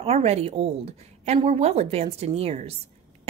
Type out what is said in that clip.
Already old and were well advanced in years.